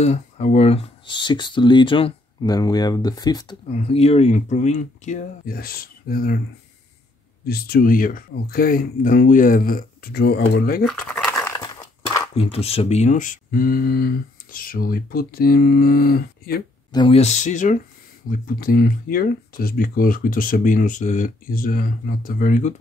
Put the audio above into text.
Our 6th legion. Then we have the 5th here in Provincia. Yes, the other, these two here. Okay, then we have to draw our legate, Quintus Sabinus. So we put him here. Then we have Caesar. We put him here, just because Quintus Sabinus is not a very good